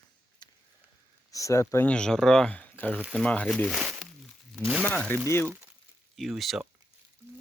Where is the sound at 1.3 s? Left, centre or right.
Left.